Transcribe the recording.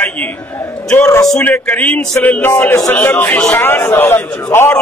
जो रसूल करीम सल्लल्लाहु अलैहि वसल्लम की शान और।